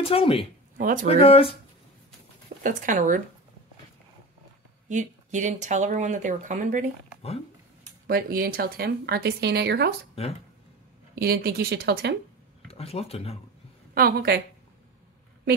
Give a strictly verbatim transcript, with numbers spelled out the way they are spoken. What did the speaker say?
Tell me. Hi Well, that's rude. guys. That's kind of rude. You you didn't tell everyone that they were coming, Brittany? What? What, you didn't tell Tim? Aren't they staying at your house? Yeah. You didn't think you should tell Tim? I'd love to know. Oh, okay.